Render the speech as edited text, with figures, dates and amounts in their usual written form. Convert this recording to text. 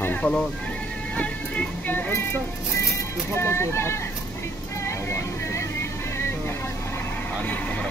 خلاص يبقى انت يخلص ويبعت. هو عنده الكاميرا.